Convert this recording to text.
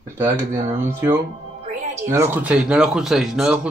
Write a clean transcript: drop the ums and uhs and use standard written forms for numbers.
Esperad que tiene anuncio. No lo escuchéis, no lo escuchéis, no lo escuchéis.